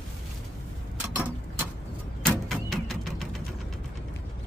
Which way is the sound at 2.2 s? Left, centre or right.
Centre.